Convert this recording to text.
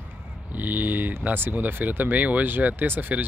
E na segunda-feira também, hoje é terça-feira.